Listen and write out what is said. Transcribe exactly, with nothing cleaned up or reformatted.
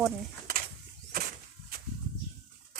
น